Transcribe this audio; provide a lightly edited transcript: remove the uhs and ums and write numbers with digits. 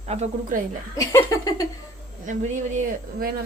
அப்போ கொடுக்குறது இல்லை. நான் விடிய விடிய வேணும்.